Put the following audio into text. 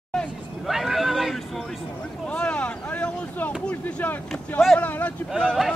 Voilà, allez, on ressort, bouge déjà, Christian. Voilà, là tu peux.